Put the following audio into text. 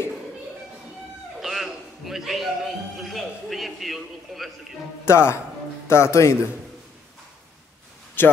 Tá, mas vem, não, João, vem aqui, eu converso aqui. Tá, tô indo. Tchau.